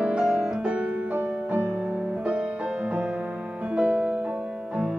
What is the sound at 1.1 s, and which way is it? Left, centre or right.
Music, right.